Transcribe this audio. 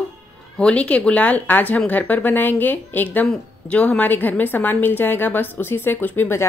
होली के गुलाल आज हम घर पर बनाएंगे। एकदम जो हमारे घर में सामान मिल जाएगा बस उसी से, कुछ भी बाजार।